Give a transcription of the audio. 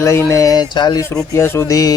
લઈને 40 રૂપિયા સુધી.